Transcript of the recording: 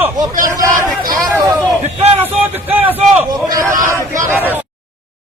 धिक्कार असो, धिक्कार असो.